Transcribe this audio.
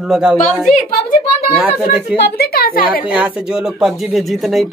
लगा हुआ है। पबजी पबजी बंद हो। यहाँ पे देखिए, पबजी कहाँ से आ यहाँ पे, यहाँ से जो लोग पबजी में जीत नहीं।